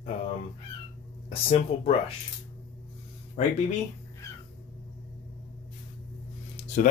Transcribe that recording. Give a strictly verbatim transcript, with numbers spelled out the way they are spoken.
Um, a simple brush. Right, B B? So that.